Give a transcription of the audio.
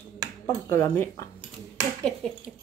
Pagkalami.